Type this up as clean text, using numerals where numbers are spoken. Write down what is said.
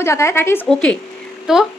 जाता है, that is okay. तो।